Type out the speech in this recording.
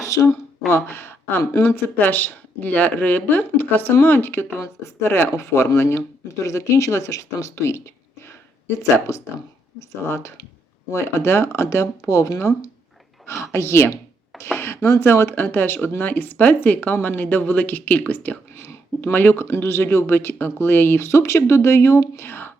Що? О, ну це теж для риби. Така сама, тільки то старе оформлення. Тож закінчилося, що там стоїть. І це пуста салат. Ой, а де повно? А є. Ну, це от теж одна із спецій, яка у мене йде в великих кількостях. Малюк дуже любить, коли я її в супчик додаю.